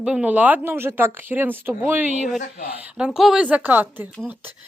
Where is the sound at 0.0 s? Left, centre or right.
Centre.